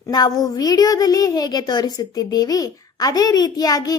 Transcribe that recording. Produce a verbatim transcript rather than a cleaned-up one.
ನಾವು ವಿಡಿಯೋದಲ್ಲಿ ಹೇಗೆ ತೋರಿಸುತ್ತಿದ್ದೀವಿ ಅದೇ ರೀತಿಯಾಗಿ.